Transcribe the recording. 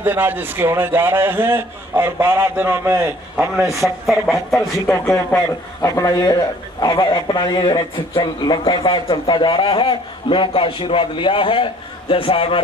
दिन आज इसके होने जा रहे हैं और 12 दिनों में हमने 70-72 सीटों के ऊपर अपना ये रथ लगातार चलता जा रहा है। लोगों का आशीर्वाद लिया है। जैसा हमारे।